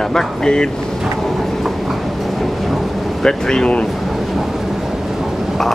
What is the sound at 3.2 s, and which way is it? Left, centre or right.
Speech, centre.